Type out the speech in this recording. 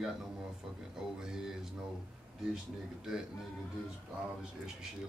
Got no motherfucking overheads, no this nigga, that nigga, this, all this extra shit.